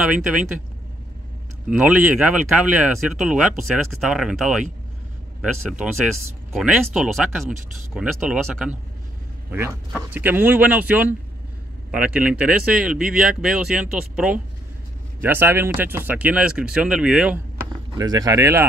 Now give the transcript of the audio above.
2020. No le llegaba el cable a cierto lugar, pues era que estaba reventado ahí. ¿Ves? Entonces, con esto lo sacas, muchachos. Con esto lo vas sacando. Muy bien. Así que muy buena opción para quien le interese el VDIAG B200 Pro. Ya saben, muchachos, aquí en la descripción del video les dejaré la